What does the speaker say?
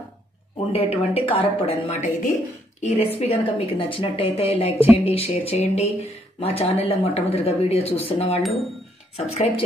ఉండేటువంటి కారప్పొడి అనమాట ఇది. ఈ రెసిపీ కనుక మీకు నచ్చినట్టయితే లైక్ చేయండి, షేర్ చేయండి. మా ఛానల్లో మొట్టమొదటిగా వీడియో చూస్తున్న వాళ్ళు సబ్స్క్రైబ్.